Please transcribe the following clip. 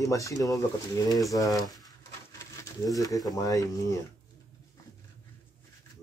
Hii mashine unaweza kutengeneza, inaweza ikaweka mayai 100.